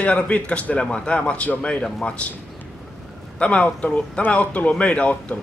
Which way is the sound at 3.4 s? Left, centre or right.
Left.